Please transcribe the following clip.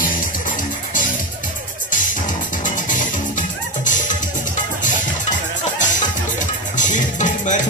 Beat beat match.